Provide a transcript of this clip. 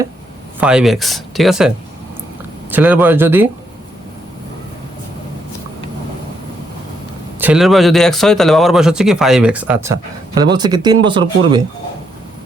5x, ঠিক আছে? ছেলের বয়স যদি এক্স হয়, তাহলে বাবার বয়স হচ্ছে কি 5x। আচ্ছা, তাহলে বলছে কি 3 বছর পূর্বে।